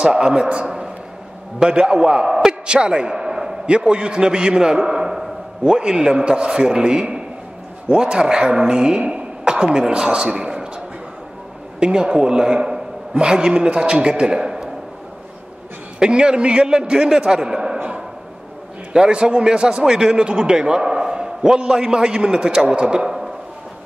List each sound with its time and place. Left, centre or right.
0.0 s a man's voice: right
11.8 s a man's voice: centre
16.0 s a man's voice: right
18.9 s a man's voice: centre